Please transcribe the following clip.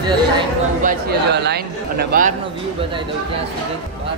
લાઈનમાં ઊભા છીએ, જો લાઈન અને બહારનો વ્યૂ બતાવી દઉં ત્યાં સુધી. બહાર.